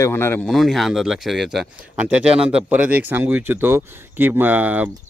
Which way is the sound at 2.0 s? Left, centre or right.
Centre.